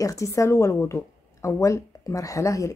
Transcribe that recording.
الاغتسال والوضوء. أول مرحلة هي.